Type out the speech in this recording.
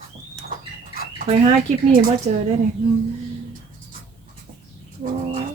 คอยหาคลิปนี้บ่เจอได้เนี่ย โอ้